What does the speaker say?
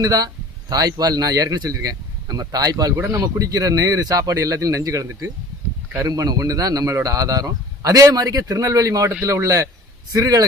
தான் தாய்ப்பால். நான் ஏற்கனவே சொல்லியிருக்கேன், நம்ம தாய்ப்பால் கூட நம்ம குடிக்கிற நீர் சாப்பாடு எல்லாத்தையும் நஞ்சு கலந்துட்டு கரும்பனை ஒன்று தான் நம்மளோட ஆதாரம். அதே மாதிரிக்கே திருநெல்வேலி மாவட்டத்தில் உள்ள சிறுகளை.